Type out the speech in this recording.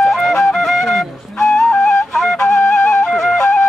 (no speech)